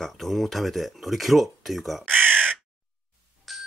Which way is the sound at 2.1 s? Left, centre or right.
Right.